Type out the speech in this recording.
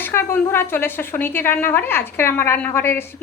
নমস্কার বন্ধুরা, চলে এসেছে সুনীতি রান্নাঘরে। আজকের আমার রান্নাঘরের রেসিপি।